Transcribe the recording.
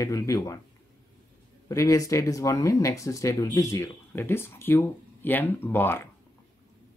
Will be 1. Previous state is 1 means next state will be 0. That is Qn bar.